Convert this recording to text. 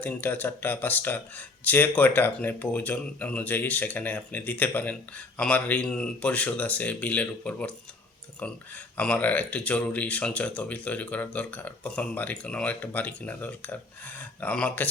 তিনটা, চারটা, পাঁচটা, যে কয়টা আপনি প্রয়োজন অনুযায়ী সেখানে আপনি দিতে পারেন। আমার ঋণ পরিশোধ আছে বিলের উপর, এখন আমার একটি জরুরি সঞ্চয় তহবিল তৈরি করার দরকার, প্রথম বাড়ি কেনা, আমার একটা বাড়ি কেনা দরকার, আমার কাছে।